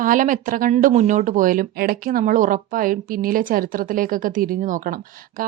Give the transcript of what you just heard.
കാലം എത്ര കണ്ട് മുന്നോട്ട് പോയാലും ഇടയ്ക്ക് നമ്മൾ ഉറപ്പായും പിന്നിലെ ചരിത്രത്തിലേക്കൊക്കെ തിരിഞ്ഞു നോക്കണം.